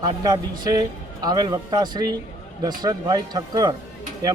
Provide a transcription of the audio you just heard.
આજના દિવસે આવેલ વક્તાશ્રી દશરથભાઈ ઠક્કર.